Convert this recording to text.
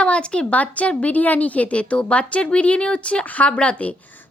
আজকে বাচ্চার বিরিয়ানি খেতে। তো বাচ্চার বিরিয়ানি হচ্ছে হাবড়াতে।